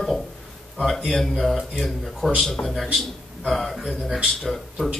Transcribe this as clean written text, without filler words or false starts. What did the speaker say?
In the course of the next 13.